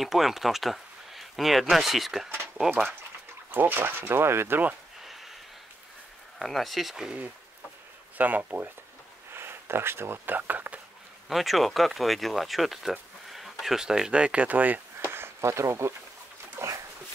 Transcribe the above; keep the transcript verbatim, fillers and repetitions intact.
Не поем, потому что не одна сиська. Оба. Опа, два ведро. Одна сиська и сама поет. Так что вот так как-то. Ну чё, как твои дела? Чё ты-то все стоишь? Дай-ка я твои потрогаю.